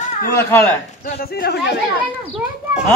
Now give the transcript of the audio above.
توں کھڑا ہے۔